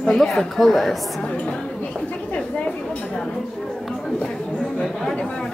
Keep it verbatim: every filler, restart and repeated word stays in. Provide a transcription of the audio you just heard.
I love the colours.